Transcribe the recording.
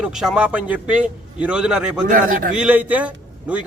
నువ్వు క్షమాపణ చెప్పి ఈ రోజున రేపొద్దున నీకు వీలైతే నువ్వు.